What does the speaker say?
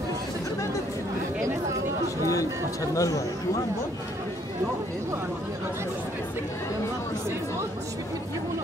Şeyi açanlar var.